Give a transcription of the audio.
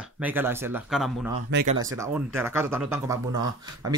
Meikäläisellä kananmunaa, meikäläisellä on täällä. Katsotaan, otanko mä munaa vai.